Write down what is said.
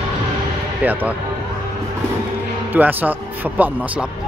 Bedre. Du er så forbanna slapp.